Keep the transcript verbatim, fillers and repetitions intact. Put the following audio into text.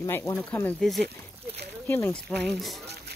You might want to come and visit Healing Springs.